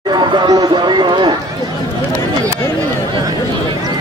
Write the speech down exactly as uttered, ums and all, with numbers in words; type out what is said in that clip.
मुकाबले जारी हैं।